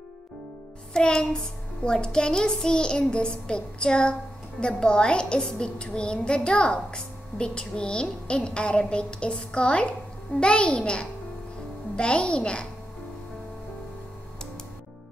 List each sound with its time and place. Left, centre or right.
0.9 s a child's voice: centre
1.9 s child singing: centre